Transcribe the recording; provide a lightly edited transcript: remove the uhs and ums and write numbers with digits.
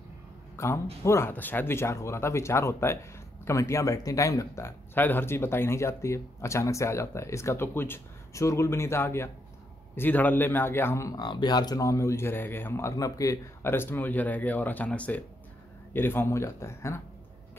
काम हो रहा था, शायद विचार हो रहा था। विचार होता है, कमेटियां बैठती हैं, टाइम लगता है, शायद हर चीज़ बताई नहीं जाती है, अचानक से आ जाता है। इसका तो कुछ शोरगुल भी नहीं था, आ गया, इसी धड़ल्ले में आ गया। हम बिहार चुनाव में उलझे रह गए, हम अर्नब के अरेस्ट में उलझे रह गए और अचानक से ये रिफॉर्म हो जाता है, है ना।